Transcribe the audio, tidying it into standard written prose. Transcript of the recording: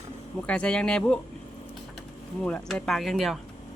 หมูไก่ใส่ยังแน่บุ หมูละใส่ปากอย่างเดียว